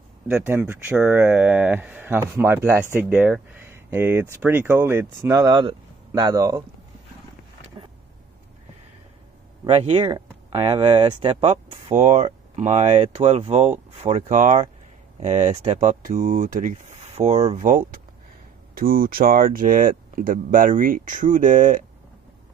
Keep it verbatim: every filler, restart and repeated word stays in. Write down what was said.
The temperature uh, of my plastic there. It's pretty cold. It's not hot at all. Right here I have a step up for my twelve volt for the car, uh, step up to thirty-four volt to charge uh, the battery through the.